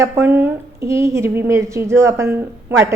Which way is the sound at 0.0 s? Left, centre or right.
Centre.